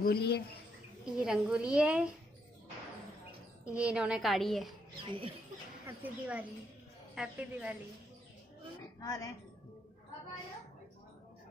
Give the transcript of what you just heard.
रंगोली है, ये रंगोली है, ये इन्होंने काढ़ी है। Happy Diwali, happy Diwali. आ रहे हैं।